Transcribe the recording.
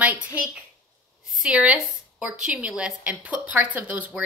Might take cirrus or cumulus and put parts of those words.